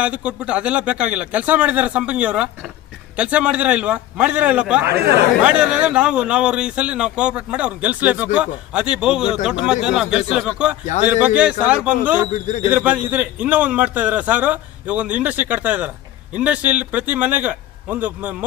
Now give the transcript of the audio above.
ಅದಕ್ಕೆ ಕೊಟ್ಬಿಟ್ಟು ಅದೆಲ್ಲ ಬೇಕಾಗಿಲ್ಲ. ಕೆಲಸ ಮಾಡಿದಾರೆ ಸಂಪಂಗಿ ಅವರು, ಕೆಲಸ ಮಾಡಿದಿರಾ ಇಲ್ವಾ? ಮಾಡಿದಿರಾ ಇಲ್ಲಪ್ಪ? ಮಾಡಿದ್ರೆ ನಾವು ಅವ್ರು ಈ ಸಲ ನಾವು ಕೋಆಪರೇಟ್ ಮಾಡಿ ಅವ್ರನ್ನ ಗೆಲ್ಸ್ಲೇಬೇಕು. ಅತಿ ಬಹು ದೊಡ್ಡ ಮಧ್ಯೆ ನಾವು ಗೆಲ್ಸ್ಲೇಬೇಕು. ಇದ್ರ ಬಗ್ಗೆ ಸಾರ್ ಬಂದು ಇದ್ರ ಇನ್ನೂ ಒಂದು ಮಾಡ್ತಾ ಇದಾರೆ ಸಾರು. ಇವಾಗ ಒಂದು ಇಂಡಸ್ಟ್ರಿ ಕಟ್ತಾ ಇದಾರೆ. ಇಂಡಸ್ಟ್ರಿಯಲ್ಲಿ ಪ್ರತಿ ಮನೆಗೆ ಒಂದು.